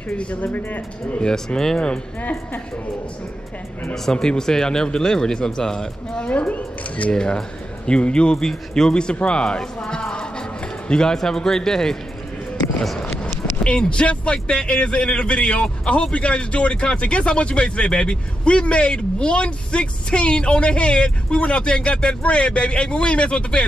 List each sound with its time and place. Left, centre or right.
0.1 s speech: left
0.4 s a man's voice: left
1.5 s speech: left
3.9 s speech: centre
6.4 s speech: left
7.1 s speech: left
8.5 s speech: centre
8.9 s speech: left; by 12.0 s centre
13.0 s speech: left